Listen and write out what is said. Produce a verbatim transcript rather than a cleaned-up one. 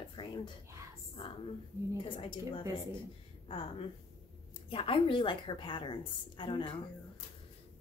Framed. Yes. Um, because I do love busy. it. Um, yeah, I really like her patterns. I don't Me know. Too.